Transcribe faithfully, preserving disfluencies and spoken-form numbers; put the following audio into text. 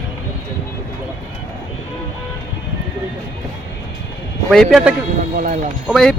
ও ভাই, এই পেয়ারটা কি? গলায় লাভ। ও ভাই, এই।